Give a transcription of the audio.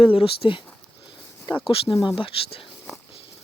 Рости. Також нема, бачите.